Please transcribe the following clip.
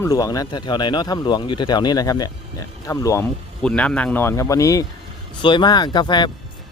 หลวงนะแถวไหนเนาะถ้ำหลวงอยู่แถวๆนี้แหละครับเนี่ยถ้ำหลวงขุนน้ำนางนอนครับวันนี้สวยมากกาแฟ